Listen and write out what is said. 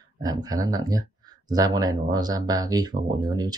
Cũng khá là nặng nhé. RAM con này nó là RAM 3 GB và bộ nhớ lưu.